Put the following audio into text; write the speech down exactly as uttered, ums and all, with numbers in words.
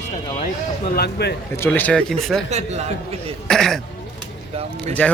টাকা ভাই, আপনার লাগবে? চল্লিশ টাকা কিনছে। যাই।